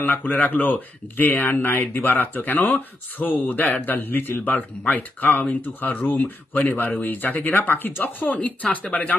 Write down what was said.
খুলে রাখলো, day and night, দিবারাত্র। কেন? So that the little bird might come into her room whenever wish, যাতে কিনা পাখি যখন ইচ্ছা আসতে পারে।